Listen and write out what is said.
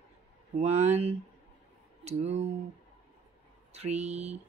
1, 2, 3.